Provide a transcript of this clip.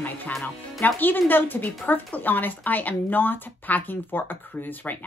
My channel. Now, even though, to be perfectly honest, I am not packing for a cruise right now.